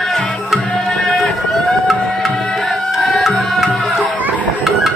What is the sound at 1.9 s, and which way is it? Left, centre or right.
Music, centre.